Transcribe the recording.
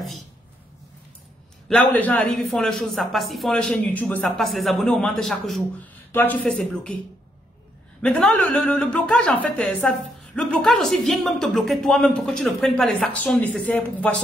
Vie. Là où les gens arrivent, ils font leurs choses, ça passe. Ils font leur chaîne YouTube, ça passe. Les abonnés augmentent chaque jour. Toi, tu fais, c'est bloqué. Maintenant, le blocage, en fait, ça, le blocage aussi vient même te bloquer toi-même pour que tu ne prennes pas les actions nécessaires pour pouvoir sortir.